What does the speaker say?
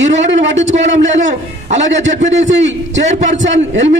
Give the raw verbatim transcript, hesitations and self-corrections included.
ఈ రోడ్డును పట్టించుకోవడం లేదు. అలాగే జెడ్పీటీసీ చైర్పర్సన్ ఎల్మి.